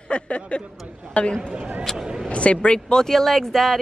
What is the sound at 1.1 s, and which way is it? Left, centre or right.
A child's voice, left.